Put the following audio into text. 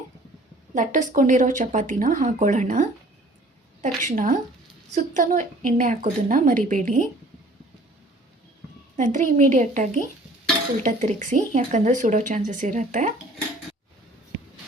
ಲಟ್ಟಿಸ್ಕೊಂಡಿರೋ ಚಪಾತಿನ ಹಾಕೊಳ್ಳೋಣ. ತಕ್ಷಣ ಸುತ್ತಲೂ ಎಣ್ಣೆ ಹಾಕೋದನ್ನು ಮರಿಬೇಡಿ. ನಂತರ ಇಮಿಡಿಯೇಟಾಗಿ ಉಲ್ಟಾ ತಿರುಗಿಸಿ, ಯಾಕಂದರೆ ಸುಡೋ ಚಾನ್ಸಸ್ ಇರುತ್ತೆ.